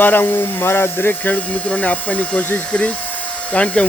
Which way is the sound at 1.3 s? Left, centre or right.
Left.